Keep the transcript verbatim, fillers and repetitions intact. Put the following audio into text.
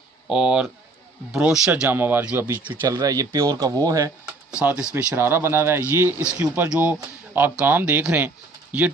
और ब्रोशा जामावार जो अभी जो चल रहा है ये प्योर का वो है, साथ इसमें शरारा बना हुआ है। ये इसके ऊपर जो आप काम देख रहे हैं ये।